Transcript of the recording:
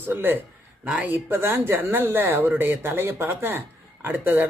சொல்லு, நான் இப்போ தான் ஜன்னலில் அவருடைய தலையை பார்த்தேன். அடுத்த தடவை.